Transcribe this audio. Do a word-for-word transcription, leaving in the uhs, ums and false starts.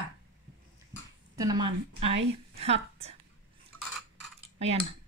Ito naman ay hot. Ayan.